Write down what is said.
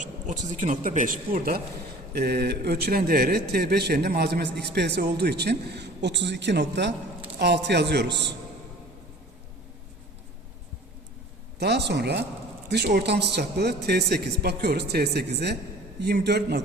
32.5. Burada ölçülen değeri T5 yerine malzemesi XPS olduğu için 32.6 yazıyoruz. Daha sonra dış ortam sıcaklığı T8. Bakıyoruz T8'e 24.